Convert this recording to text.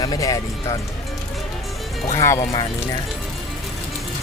ไม่ได้แอร์ดิจิตอล คร่าวๆประมาณนี้นะ